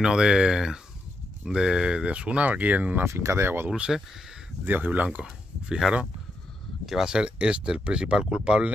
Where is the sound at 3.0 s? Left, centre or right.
Right.